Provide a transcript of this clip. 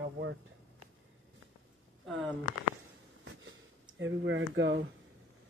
I worked. Everywhere I go.